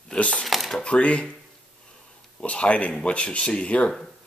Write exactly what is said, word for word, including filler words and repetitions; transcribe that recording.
This Capri was hiding what you see here.